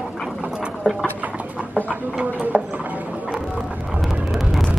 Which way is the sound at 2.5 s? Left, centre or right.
Centre.